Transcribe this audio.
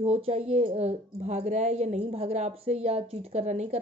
हो, चाहे ये भाग रहा है या नहीं भाग रहा आपसे, या चीट कर रहा नहीं कर।